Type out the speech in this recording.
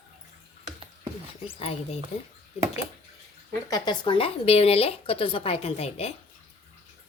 Friends, ಆಗಿದೆ ಇದು. ಇದಕ್ಕೆ ನೋಡಿ, ಕತ್ತರಿಸ್ಕೊಂಡ ಬೇವಿನೆಲೆ ಕೊತ್ತಂಬರಿ ಸೊಪ್ಪು ಹಾಕ್ಯಂತ ಇದ್ದೆ.